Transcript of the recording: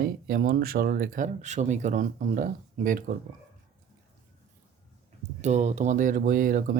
এমন সরলরেখার সমীকরণ আমরা বের করব। তো তোমাদের বইয়ে এরকম।